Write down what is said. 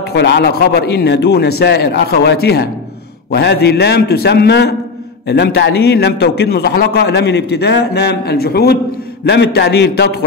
تدخل على خبر إن دون سائر أخواتها، وهذه اللام تسمى لام تعليل، لام توكيد مزحلقة، لام الابتداء، لام الجحود. لام التعليل تدخل.